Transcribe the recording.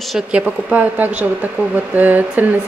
Я покупаю также вот такой вот.